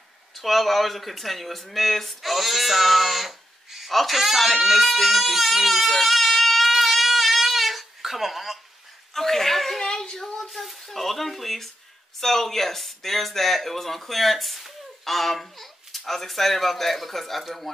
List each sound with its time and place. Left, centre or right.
0.3 s speech: centre
4.2 s baby cry: centre
9.1 s chuckle: centre
9.8 s child singing: left
10.5 s speech: centre